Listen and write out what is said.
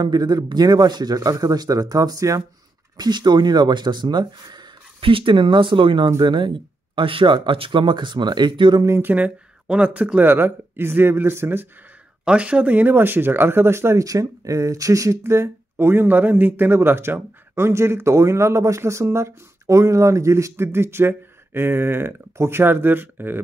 Biridir. Yeni başlayacak arkadaşlara tavsiyem Pişti oyunuyla başlasınlar. Pişti'nin nasıl oynandığını aşağı açıklama kısmına ekliyorum linkini. Ona tıklayarak izleyebilirsiniz. Aşağıda yeni başlayacak arkadaşlar için çeşitli oyunların linklerini bırakacağım. Öncelikle oyunlarla başlasınlar. Oyunlarını geliştirdikçe pokerdir,